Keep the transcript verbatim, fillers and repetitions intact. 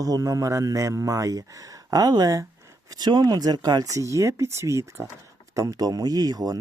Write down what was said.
Номера немає. Але в цьому дзеркальці є підсвітка, в тамтому його.